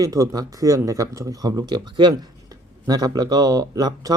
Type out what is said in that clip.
โทนพระเครื่องนะครับช่องความรู้เกี่ยวกับพระเครื่อง นะครับ แล้วก็รับเช่า